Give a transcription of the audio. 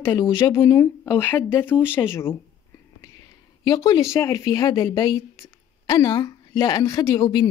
قاتلوا جبنوا أو حدثوا شجعوا. يقول الشاعر في هذا البيت: أنا لا أنخدع.